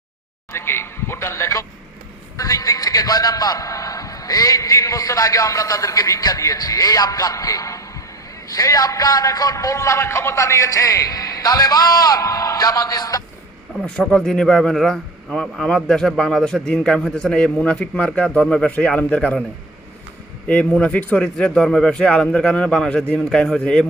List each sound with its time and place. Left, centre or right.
0.5 s a sound: left
2.4 s a man's voice: left
14.0 s a man's voice: centre
20.5 s a man's voice: centre
21.3 s a man's voice: centre